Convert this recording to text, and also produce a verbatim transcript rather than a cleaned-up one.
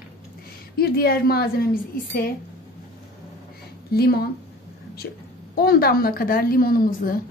Bir diğer malzememiz ise limon. Şimdi on damla kadar limonumuzu